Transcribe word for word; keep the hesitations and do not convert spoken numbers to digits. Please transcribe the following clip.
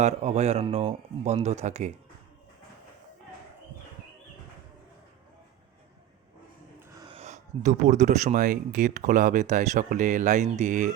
অভয়ারণ্য বন্ধ থাকে। দুপুর দুটোর সময় গেট খোলা হবে, তাই সকলে লাইন দিয়ে।